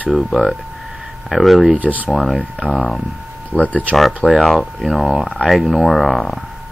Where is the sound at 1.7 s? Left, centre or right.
Right.